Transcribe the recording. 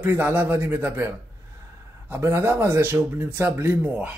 לפיד, עליו אני מדבר. הבן אדם הזה שהוא נמצא בלי מוח.